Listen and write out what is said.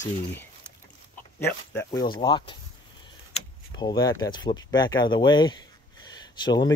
See. Yep, that wheel's locked. Pull that, that flips back out of the way. So let me